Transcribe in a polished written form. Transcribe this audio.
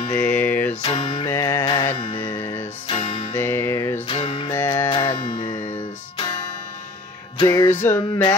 There's a madness, and there's a madness. There's a